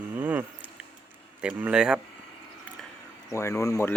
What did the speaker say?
เต็มเลยครับ โอ้ยนู้นหมด